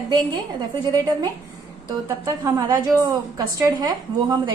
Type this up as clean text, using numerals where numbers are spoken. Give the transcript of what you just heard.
देंगे रेफ्रिजरेटर में। तो तब तक हमारा जो कस्टर्ड है वो हम।